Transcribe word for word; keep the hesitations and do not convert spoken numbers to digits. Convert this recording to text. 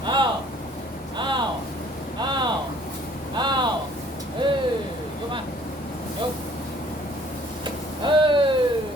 อ้าว อ้าว อ้าว อ้าวเออยกมายก เออ。